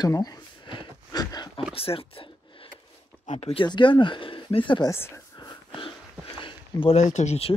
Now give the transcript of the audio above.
Étonnant. Alors certes, un peu casse-gueule, mais ça passe. Voilà l'étage du dessus.